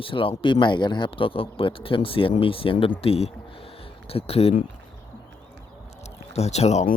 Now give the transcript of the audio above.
ฉลองปีใหม่กันนะครับ ก็เปิดเครื่องเสียงมีเสียงดนตรี คึกครื้น ก็ฉลอง